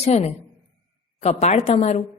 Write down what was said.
છે ને કપાળ તમારું.